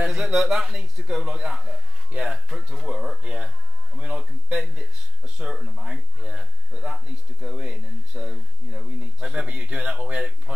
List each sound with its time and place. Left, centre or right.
0.0 s speech: centre